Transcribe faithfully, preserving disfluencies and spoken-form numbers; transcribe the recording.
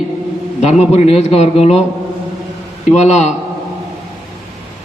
ధర్మపురి నియోజకవర్గంలో ఇవాళ.